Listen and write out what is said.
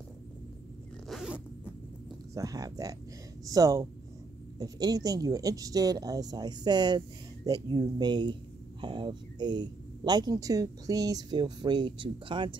So I have that. So if anything you are interested, as I said, that you may have a liking to, please feel free to contact.